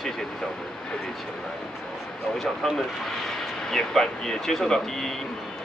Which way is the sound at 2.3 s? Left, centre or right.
Centre.